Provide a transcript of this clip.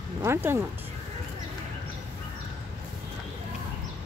Tengok.